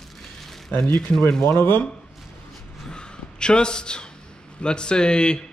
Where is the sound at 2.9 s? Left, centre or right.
Left.